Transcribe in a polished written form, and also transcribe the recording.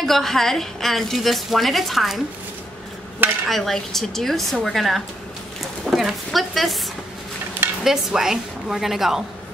Go ahead and do this one at a time, like I like to do. So we're gonna flip this this way, and we're gonna go.